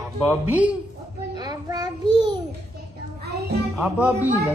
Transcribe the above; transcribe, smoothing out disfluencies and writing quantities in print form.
Ababin? Ababin. Ababin.